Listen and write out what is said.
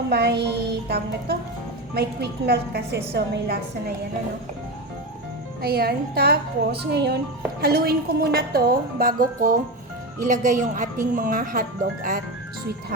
May tawag na to, may quick melt kasi, so may lasa na yan, ano. Ayan, tapos ngayon, haluin ko muna to bago ko ilagay yung ating mga hotdog at sweet.